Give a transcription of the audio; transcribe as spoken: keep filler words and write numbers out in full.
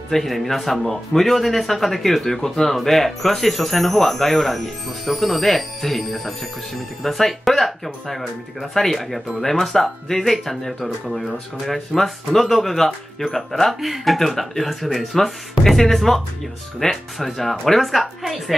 ぜひね、皆さんも無料でね、参加できるということなので、詳しい詳細の方は概要欄に載せておくので、ぜひ皆さんチェックしてみてください。それでは今日も最後まで見てくださりありがとうございました。ぜひぜひチャンネル登録のよろしくお願いします。この動画が良かったらグッドボタンよろしくお願いします。エスエヌエスもよろしくね。それじゃあ終わりますか。はい。せ